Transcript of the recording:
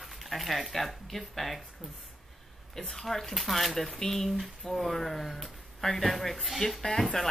I had got gift bags because it's hard to find the theme for PartyDirect's gift bags. Are